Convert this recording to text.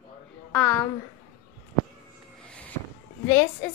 This is